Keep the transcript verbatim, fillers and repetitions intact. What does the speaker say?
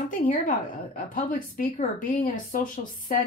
Something here about a, a public speaker or being in a social setting.